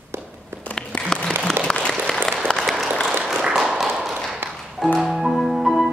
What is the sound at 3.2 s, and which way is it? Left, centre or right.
Tap, centre.